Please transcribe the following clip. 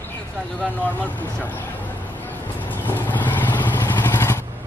Exercise होगा normal pushup.